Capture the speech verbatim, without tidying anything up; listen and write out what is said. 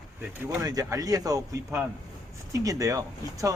네, 이거는 이제 알리에서 구입한 스팀기인데요.